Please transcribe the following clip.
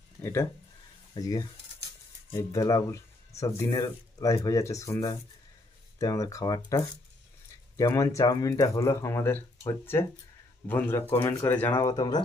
এটা আজকে এই বেলা সব দিনের লাই হয়ে যাচ্ছে সন্ধ্যা। তাই আমাদের খাবারটা কেমন চাউমিনটা হলো আমাদের হচ্ছে বন্ধুরা কমেন্ট করে জানাবো তোমরা।